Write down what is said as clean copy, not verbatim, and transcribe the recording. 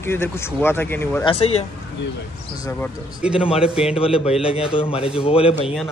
कि इधर कुछ हुआ था कि नहीं हुआ, ऐसा ही है? जी भाई। ज़बरदस्त। इधर हमारे पेंट वाले भाई लगे हैं, तो हमारे जो वो वाले भाई हैं ना।